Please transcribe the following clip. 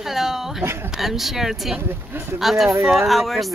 Hello, I'm Sherating. After 4 hours